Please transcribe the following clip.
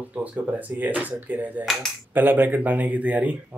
तो उसके ऊपर ऐसे ही ऐसे सट के रह जाएगा। पहला ब्रैकेट बनाने की तैयारी।